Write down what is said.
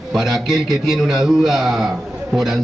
Para aquel que tiene una duda por